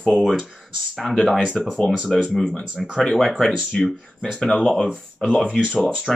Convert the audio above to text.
Forward, standardize the performance of those movements. And credit where credit's due. I think it's been a lot of use to a lot of strength.